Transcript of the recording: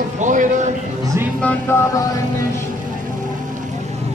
Freude sieht man dabei nicht.